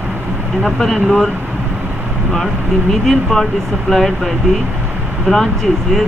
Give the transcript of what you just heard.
In upper and lower part, the medial part is supplied by the branches. Here.